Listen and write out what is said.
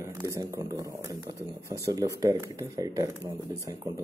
Design கொண்டு வரோம் அப்படின்னு பார்த்துங்க. ஃபஸ்ட்டு லெஃப்ட் இறக்கிட்டு ரைட்டாக இறக்கணும், அந்த டிசைன் கொண்டு.